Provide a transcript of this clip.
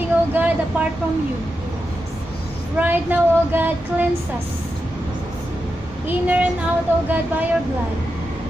O God, apart from you. Right now, O God, cleanse us. Inner and out, O God, by your blood.